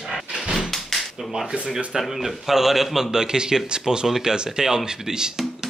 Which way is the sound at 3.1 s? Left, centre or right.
Right.